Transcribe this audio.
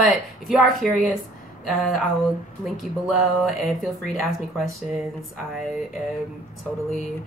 But if you are curious, I will link you below, and feel free to ask me questions. I am totally